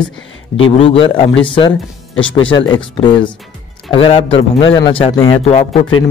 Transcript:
Dibrugarh Amritsar special express. अगर आप दरभंगा जाना चाहते हैं तो आपको ट्रेन।